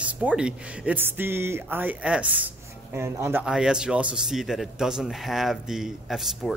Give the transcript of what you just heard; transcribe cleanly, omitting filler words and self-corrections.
Sporty. It's the IS. And on the IS, you'll also see that it doesn't have the F Sport.